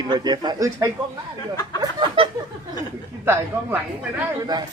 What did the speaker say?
เลยเจ๊ไฟเออใช้กล้องหน้าดีกว่า ที่ถ่ายกล้องหลังไม่ได้ไม่ได้